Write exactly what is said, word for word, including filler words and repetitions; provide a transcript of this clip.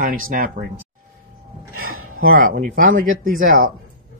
Tiny snap rings. All right, when you finally get these out,